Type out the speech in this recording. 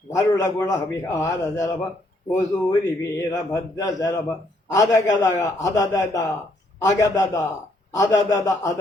వరుణ గుణ విహార శరభ ఓసూరి వీరభద్ర శరభ అదగద అదదద అగదద అదదద.